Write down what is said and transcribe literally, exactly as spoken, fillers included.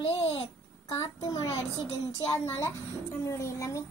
காற்று மழை அடிச்சிட்டு இருந்துச்சு. அதனால நம்மளோட எல்லாமே.